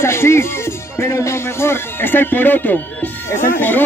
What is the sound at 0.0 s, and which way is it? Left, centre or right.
Speech, left.